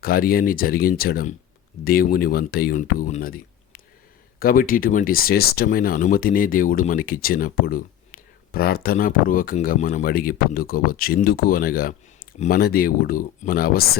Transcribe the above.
కార్యాన్ని జరిగించడం దేవుని వంతై ఉంటూ ఉన్నది. కాబట్టి ఇటువంటి శ్రేష్టమైన అనుమతినే దేవుడు మనకిచ్చినప్పుడు ప్రార్థనాపూర్వకంగా మనం అడిగి పొందుకోవచ్చు. ఎందుకు అనగా మన దేవుడు మన అవసరం.